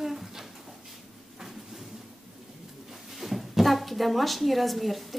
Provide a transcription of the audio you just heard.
Тапки домашние, размер